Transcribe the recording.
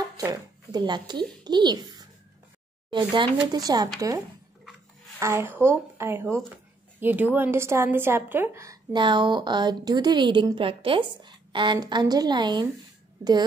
Chapter, The Lucky Leaf. We are done with the chapter. I hope you do understand the chapter. Now do the reading practice and underline the